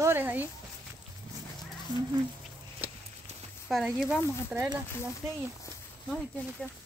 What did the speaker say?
Ahí. Para allí vamos a traer las sillas. No, si tiene que.